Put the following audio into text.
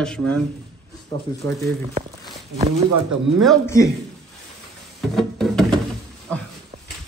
Man, stuff is quite heavy. And then we got the milky. Oh.